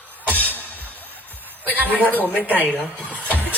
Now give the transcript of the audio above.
เป็นอะไร นี่ว่าผมเป็นไก่เหรอ